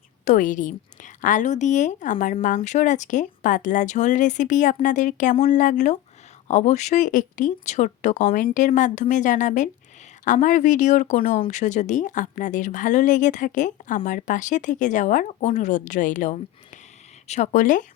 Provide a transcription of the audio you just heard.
তৈরি। আলু দিয়ে আমার মাংসর আজকে পাতলা ঝোল রেসিপি আপনাদের কেমন লাগলো অবশ্যই একটি ছোট্ট কমেন্টের মাধ্যমে জানাবেন। আমার ভিডিওর কোনো অংশ যদি আপনাদের ভালো লেগে থাকে আমার পাশে থেকে যাওয়ার অনুরোধ রইল। সকলে।